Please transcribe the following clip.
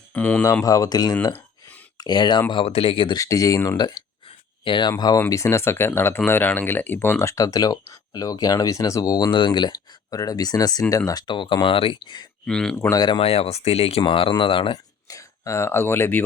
മൂന്നാം ഭാവത്തിൽ നിന്ന് ഏഴാം ഭാവത്തിലേക്ക് ദൃഷ്ടി ചെയ്യുന്നുണ്ട്. ഏഴാം ഭാവം ബിസിനസ്സൊക്കെ നടത്തുന്നവരാണെങ്കിൽ ഇപ്പോൾ നഷ്ടത്തിലോ വല്ലതൊക്കെയാണ് ബിസിനസ് പോകുന്നതെങ്കിൽ അവരുടെ ബിസിനസ്സിന്റെ നഷ്ടമൊക്കെ മാറി ഗുണകരമായ അവസ്ഥയിലേക്ക് മാറുന്നതാണ്. അതുപോലെ.